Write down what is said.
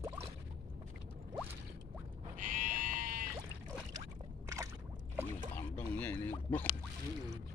Ini bandengnya ini.